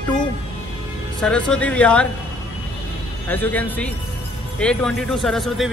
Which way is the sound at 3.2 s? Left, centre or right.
Centre.